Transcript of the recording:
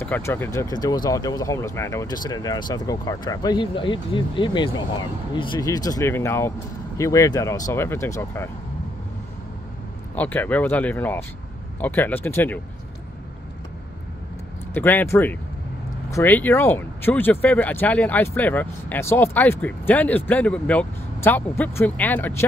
The car truck, because there was a homeless man that was just sitting there outside the go-kart track. But he means no harm. He's just leaving now. He waved at us, so everything's okay. Okay, where was I leaving off? Okay, let's continue. The Grand Prix. Create your own. Choose your favorite Italian ice flavor and soft ice cream. Then it's blended with milk, topped with whipped cream and a cherry.